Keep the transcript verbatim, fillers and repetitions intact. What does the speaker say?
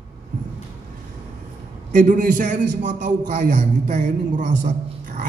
Indonesia ini semua tahu kaya, kita ini merasa kaya.